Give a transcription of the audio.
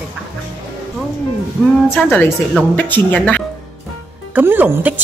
哦，午餐就嚟食龍的傳人啦。咁龍的。